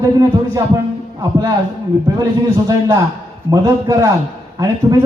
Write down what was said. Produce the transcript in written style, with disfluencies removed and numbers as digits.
पद्धतीने थोडीशी आपण आपल्या पेबल एज्युकेशन सोसायटीला मदत कराल आणि तुम्ही.